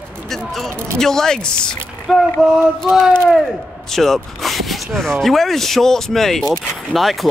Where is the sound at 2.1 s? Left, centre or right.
Centre.